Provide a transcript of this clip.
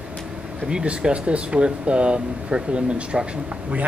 Have you discussed this with curriculum instruction? We